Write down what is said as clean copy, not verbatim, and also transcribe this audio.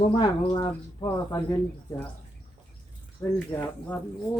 บ่มาเพราะว่าพ่อฝันเห็นจะ เป็นจะว่าโอ้